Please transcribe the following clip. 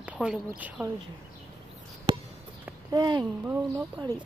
Portable charger. Dang, bro, nobody.